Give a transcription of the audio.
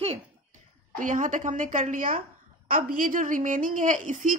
तो यहाँ तक हमने कर लिया। अब ये जो रिमेनिंग है इसी।